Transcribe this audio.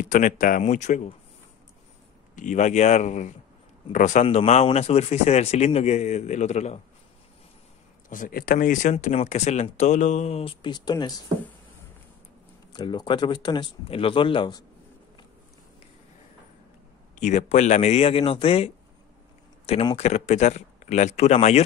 Pistón está muy chueco y va a quedar rozando más una superficie del cilindro que del otro lado. Entonces, esta medición tenemos que hacerla en todos los pistones, en los cuatro pistones, en los dos lados. Y después la medida que nos dé, tenemos que respetar la altura mayor.